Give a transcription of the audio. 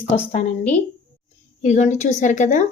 తీసుకొస్తానండి. ఇదిగోండి చూసారు కదా.